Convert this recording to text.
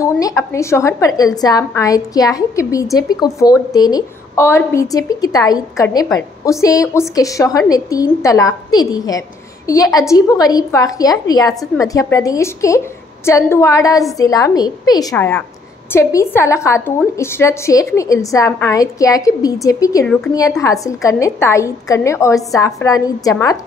ने अपने शौहर पर इल्ज़ाम आयद किया है कि बीजेपी को वोट देने और बीजेपी की तायीद करने पर उसे उसके शौहर ने 3 तलाक दे दी है। ये अजीब व गरीब वाक़या रियासत मध्य प्रदेश के छिंदवाड़ा ज़िला में पेश आया। 26 साल खातून इशरत शेख ने इल्ज़ाम आयद किया कि बीजेपी की रुकनियत हासिल करने, तायीद करने और ज़ाफ़रानी जमात।